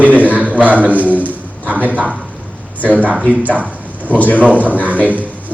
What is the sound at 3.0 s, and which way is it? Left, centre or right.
Speech, right.